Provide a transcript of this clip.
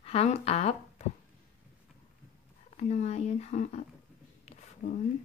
Hang up. Ano nga yun? Hang up the phone.